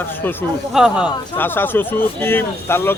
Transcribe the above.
শ্বশুর? হ্যাঁ। চাচা শ্বশুর কি তার লগে?